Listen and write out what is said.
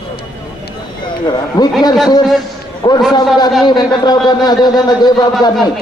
Vignesh seeds కోటిస్వామి గారిని, వెంకట్రావు గారిని, అదేవిధంగా జయబాబు గారిని.